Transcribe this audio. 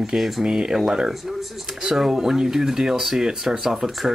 Gave me a letter. So when you do the DLC, it starts off with Kurt.